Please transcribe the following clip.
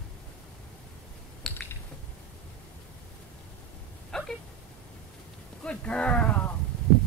Okay. Good girl.